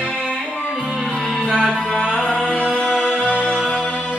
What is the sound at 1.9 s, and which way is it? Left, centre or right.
Music, left.